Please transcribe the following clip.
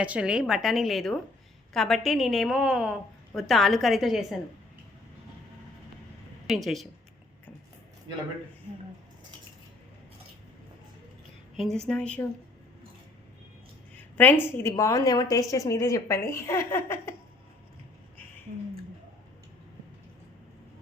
Actually బఠానీ లేదు కాబట్టి నేనేమో ఉత్త ఆలు కర్రీతో చేశాను. చేసి ఇలా పెట్టు. ఏం చేస్తున్నావు ఐషు? ఫ్రెండ్స్, ఇది బాగుందేమో టేస్ట్ చేసి మీరే చెప్పండి.